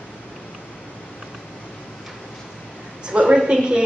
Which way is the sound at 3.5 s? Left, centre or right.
Right.